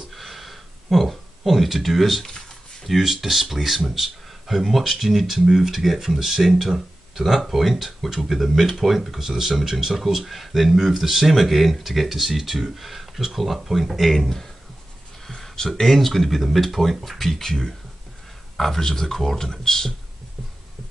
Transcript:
Well, all you need to do is use displacements. How much do you need to move to get from the centre to that point, which will be the midpoint because of the symmetry in circles, then move the same again to get to C2. Just call that point N. So N is going to be the midpoint of PQ, average of the coordinates.